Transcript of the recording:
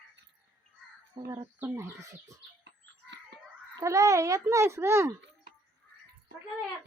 घरात पण नाही दिसत. चला, येत नाहीस ग.